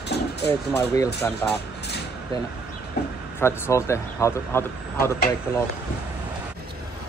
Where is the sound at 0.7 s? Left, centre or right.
Centre.